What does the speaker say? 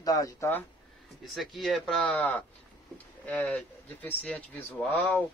Idade, tá? Isso aqui é para deficiente visual.